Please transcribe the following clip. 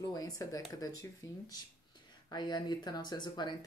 Influência, década de 20. Aí a Anitta, 940.